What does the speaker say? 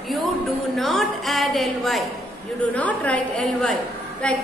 You do not add ly. You do not write ly. Like